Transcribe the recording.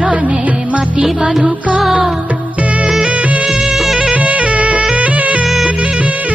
মাটি বালুকা।